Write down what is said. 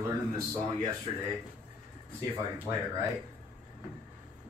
Learning this song yesterday. See if I can play it right.